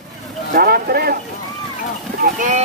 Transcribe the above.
Jalan terus.